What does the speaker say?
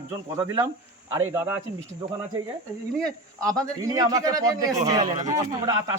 একজন কথা দিলাম। আর এই দাদা আছেন, মিষ্টির দোকান আছে, এই যে ইনি আমাদের ইনি আমাকে পথ দেখে নিয়ে এলেন এত কষ্ট করে। আর তার।